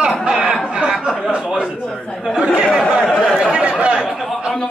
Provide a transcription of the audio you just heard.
That's what I said, sorry. Give it back, Terry, give it back. I'm not.